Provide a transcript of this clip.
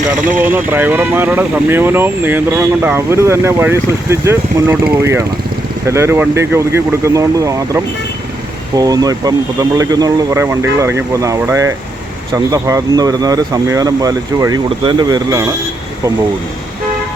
കടന്നു പോകുന്ന ഡ്രൈവർമാരുടെ സംയമനവും നിയന്ത്രണവും കൊണ്ട് അവർ തന്നെ വഴി സൃഷ്ടിച്ച് മുന്നോട്ട് പോവുകയാണ്. ചിലർ വണ്ടിയൊക്കെ ഒതുക്കി കൊടുക്കുന്നതുകൊണ്ട് മാത്രം പോകുന്നു. ഇപ്പം പുത്തമ്പള്ളിക്കുന്നുള്ള കുറേ വണ്ടികൾ ഇറങ്ങിപ്പോകുന്നു. അവിടെ ചന്ത ഭാഗത്തുനിന്ന് വരുന്നവർ സംയമനം പാലിച്ച് വഴി കൊടുത്തതിന്റെ പേരിലാണ് ഇപ്പം പോകുന്നത്.